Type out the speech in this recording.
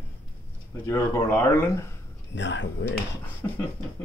Did you ever go to Ireland? No, I wish.